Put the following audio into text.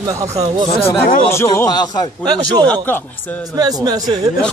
الخاوه. وجوههم والوجوه هكا. اسمع اسمع.